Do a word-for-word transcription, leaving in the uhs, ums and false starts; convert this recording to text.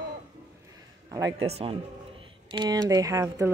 I like this one. And they have the